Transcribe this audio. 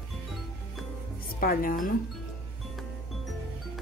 Espalhando.